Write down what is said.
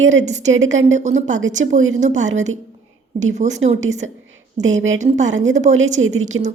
Registered കണ്ട് ഒന്ന് പകച്ചു പോയിരുന്നു പാർവതി. ഡിവോഴ്സ് നോട്ടീസ് ദേവേട്ടൻ പറഞ്ഞതുപോലെ ചെയ്തിരിക്കുന്നു.